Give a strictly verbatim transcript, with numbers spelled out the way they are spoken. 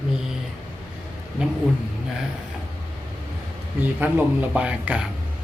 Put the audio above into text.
มี น้ำอุ่นนะฮะ มีพัดลมระบายอากาศ